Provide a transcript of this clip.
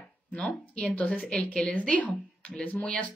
¿no? Y entonces, ¿el qué les dijo? Él es muy astuto.